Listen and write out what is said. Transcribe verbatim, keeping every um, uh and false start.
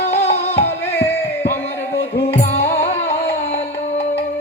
আমার বধুরালো।